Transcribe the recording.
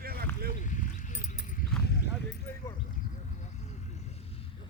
లేవు, అది ఎక్కువ వేయకూడదు.